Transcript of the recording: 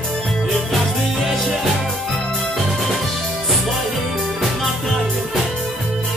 И каждый вечер своей Натахе.